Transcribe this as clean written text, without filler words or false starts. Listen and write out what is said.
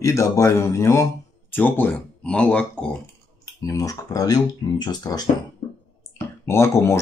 И добавим в него теплое молоко. Немножко пролил, ничего страшного. Молоко можно.